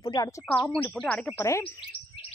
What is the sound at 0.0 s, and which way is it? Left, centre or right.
Speech, left.